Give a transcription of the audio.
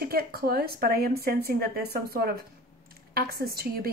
To get close, but I am sensing that there's some sort of access to you being